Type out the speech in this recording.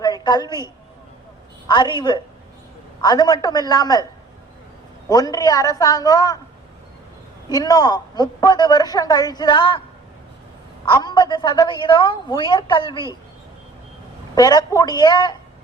கல்வி, அறிவு. அது மட்டும் இல்லாமல் ஒன்றிய அரசாங்கம் இன்னும் 30 வருஷம் கழிச்சுதான் 50% உயர்கல்வி பெறக்கூடிய.